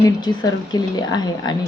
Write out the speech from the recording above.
मिरची सर्व केलेली आहे आणि.